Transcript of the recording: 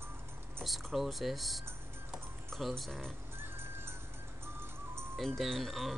Just close this, close that, and then